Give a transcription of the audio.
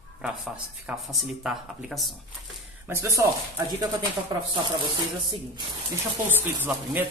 Para facilitar a aplicação. Mas pessoal, a dica que eu tenho para passar para vocês é a seguinte. Deixa eu pôr os clipes lá primeiro.